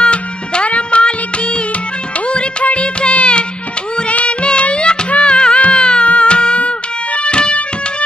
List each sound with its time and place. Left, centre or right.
0.0 s music: left